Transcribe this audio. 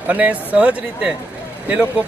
અને સહજ રીતે એ લોકો.